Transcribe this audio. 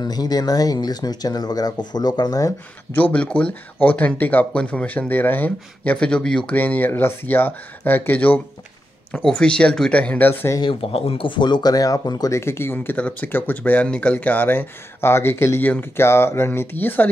नहीं देना है, English news channel वगैरह को फॉलो करना है जो बिल्कुल ऑथेंटिक आपको इन्फॉर्मेशन दे रहे हैं, या फिर जो भी यूक्रेन या रसिया के जो official Twitter handles हैं वहाँ उनको फॉलो करें आप, उनको देखें कि उनकी तरफ से क्या कुछ बयान निकल के आ रहे हैं, आगे के लिए उनकी क्या रणनीति, ये सारी।